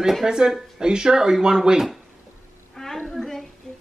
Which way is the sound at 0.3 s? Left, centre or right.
Centre.